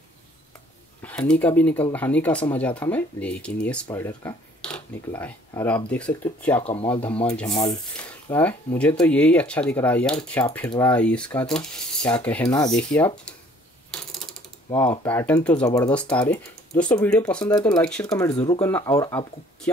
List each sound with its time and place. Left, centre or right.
1.0 s speech: centre
6.6 s speech: centre
7.0 s speech: centre
13.8 s mechanisms: centre